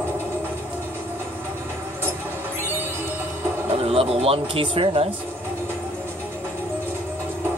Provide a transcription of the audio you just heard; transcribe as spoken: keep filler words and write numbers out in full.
Another level one key sphere, nice.